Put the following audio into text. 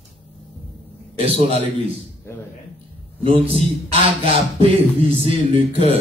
Èske w la legliz? Nou di agape vize le cœur.